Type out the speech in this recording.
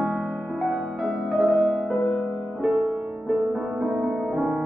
(no speech)